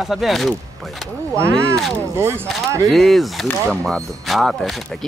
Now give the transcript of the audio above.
Tá sabendo? Meu pai. Uau. Meu Deus. 2, 3. Jesus amado. Ah, até que.